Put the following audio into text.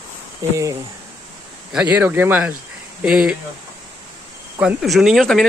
Caballero, ¿qué más? Sus niños también.